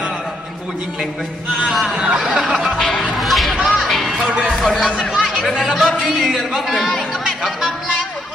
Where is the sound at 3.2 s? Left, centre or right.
Centre.